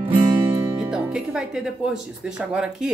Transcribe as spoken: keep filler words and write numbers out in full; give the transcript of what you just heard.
Então, o que que vai ter depois disso? Deixa agora aqui.